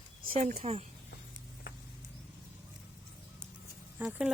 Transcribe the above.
เชิญค่ะ ขึ้น